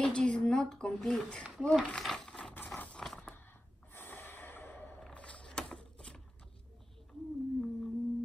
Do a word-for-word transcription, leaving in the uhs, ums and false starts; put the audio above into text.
Page is not complete. Oh.